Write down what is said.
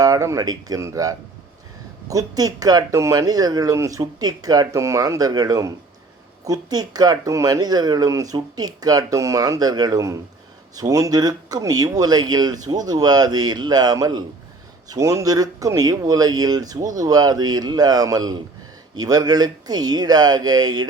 நடிக்கின்றார். குத்தி காட்டும் மனிதர்களும் சுட்டி காட்டும் மாந்தர்களும், குத்தி காட்டும் மனிதர்களும் சுட்டி காட்டும் மாந்தர்களும் சூழ்ந்திருக்கும் இவ்வுலகில் சூதுவாது இல்லாமல், சூழ்ந்திருக்கும் இவ்வுலகில் சூதுவாது இல்லாமல் இவர்களுக்கு ஈடாக.